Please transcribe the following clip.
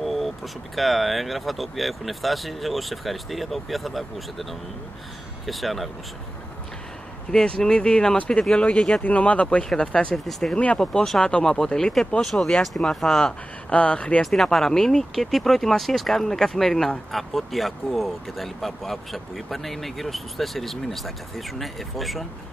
Προσωπικά έγγραφα τα οποία έχουν φτάσει ως ευχαριστήρια, τα οποία θα τα ακούσετε νομίζω και σε ανάγνωση. Κυρία Συνημίδη, να μας πείτε δύο λόγια για την ομάδα που έχει καταφτάσει αυτή τη στιγμή, από πόσα άτομα αποτελείται, πόσο διάστημα θα χρειαστεί να παραμείνει και τι προετοιμασίες κάνουν καθημερινά. Από ό,τι ακούω και τα λοιπά που άκουσα που είπανε, είναι γύρω στους 4 μήνες θα καθίσουν, εφόσον